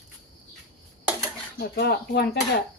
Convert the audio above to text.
แล้วก็ครูวันก็จะ